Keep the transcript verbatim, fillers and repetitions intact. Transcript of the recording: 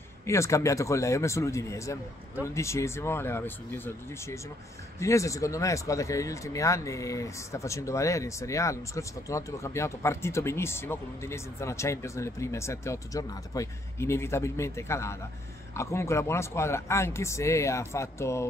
Io ho scambiato con lei, ho messo l'Udinese, l'undicesimo, lei aveva messo l'Udinese al dodicesimo. L'Udinese secondo me è squadra che negli ultimi anni si sta facendo valere in Serie A. L'anno scorso ha fatto un ottimo campionato, partito benissimo con l'Udinese in zona Champions nelle prime sette otto giornate, poi inevitabilmente calata. Ha comunque una buona squadra, anche se ha fatto